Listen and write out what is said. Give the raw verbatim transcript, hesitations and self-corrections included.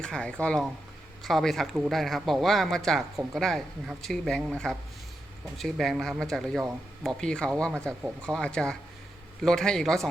ขายก็ลองเข้าไปทักดูได้นะครับ บอกว่ามาจากผมก็ได้นะครับ ชื่อแบงค์นะครับ ผมชื่อแบงค์นะครับ มาจากระยอง บอกพี่เขาว่ามาจากผมเขาอาจจะ ลดให้อีกร้อยสอง